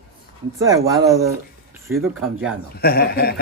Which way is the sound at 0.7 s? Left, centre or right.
Centre.